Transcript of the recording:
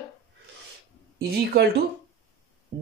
Is equal to.